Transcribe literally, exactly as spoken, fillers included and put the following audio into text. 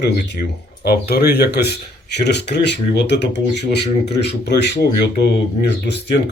Прилетів, а второй якось через крышу, і вот это получилось, що він крышу пройшов, і ото між стінкою.